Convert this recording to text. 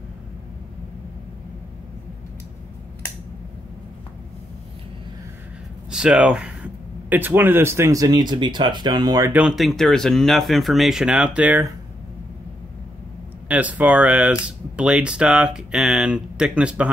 So it's one of those things that needs to be touched on more. I don't think there is enough information out there as far as blade stock and thickness behind.